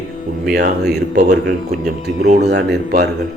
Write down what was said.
உண்மையாக இருப்பவர்கள் கொஞ்சம் திமிரோடு தான் இருப்பார்கள்.